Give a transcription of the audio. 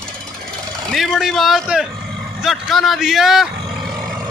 नहीं बड़ी बात, झटका ना दिए।